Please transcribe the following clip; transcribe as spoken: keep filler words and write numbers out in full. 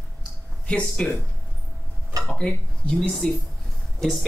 His Spirit. Okay, you receive His Spirit.